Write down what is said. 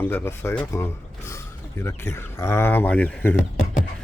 만들었어요. 이렇게 많이.